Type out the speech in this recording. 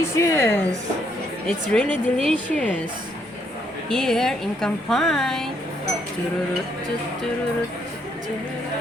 Delicious. It's really delicious. Here in Kampai. Tururut, tururut, tururut.